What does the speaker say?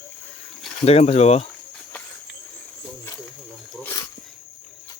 Dagan pa sa babaw.